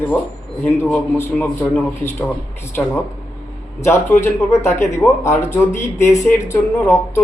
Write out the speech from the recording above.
দেব, হিন্দু হোক, মুসলিম হোক, জৈন হোক, খ্রিস্টান হোক, যার প্রয়োজন পড়বে তাকে দিব। আর যদি দেশের জন্য রক্ত